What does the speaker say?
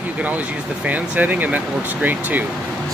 You can always use the fan setting, and that works great too.